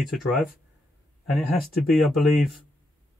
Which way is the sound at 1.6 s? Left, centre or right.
Centre.